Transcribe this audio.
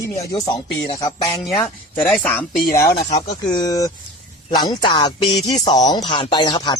ที่มีอายุ 2 ปีนะครับ แปลงเนี้ยจะได้ 3 ปีแล้วนะครับ ก็คือ หลังจากปีที่ 2 ผ่านไปนะครับผ่าน